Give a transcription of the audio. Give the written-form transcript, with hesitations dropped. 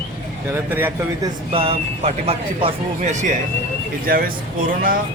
खरं तर या कवितेस पाठीमागची पार्श्वभूमी अशी आहे की ज्यावेळेस कोरोना.